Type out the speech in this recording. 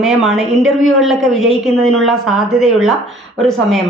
സമയമാണ്. ഇന്റർവ്യൂകളിലൊക്കെ വിജയിക്കുന്നതിനുള്ള സാധ്യതയുള്ള ഒരു സമയമാണ്.